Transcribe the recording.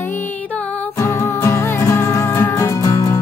イドフォーエバー。